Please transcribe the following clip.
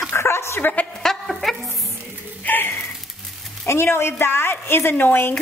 Crushed red peppers. And you know, if that is annoying,